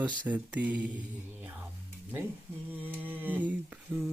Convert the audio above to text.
दोस्ती हम नहीं।